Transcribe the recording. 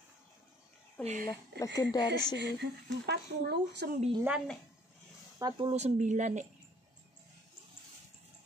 Belah, legendaris iki. 49 nek. 49 nek.